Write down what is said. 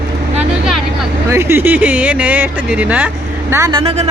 ಏನು ಎಷ್ಟಿದ್ದೀರಿ? ನಾ ನನಗೆ.